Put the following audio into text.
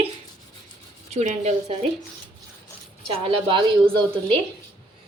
చూడండి ఒకసారి, చాలా బాగా యూజ్ అవుతుంది.